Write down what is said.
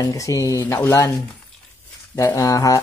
Kasi naulan.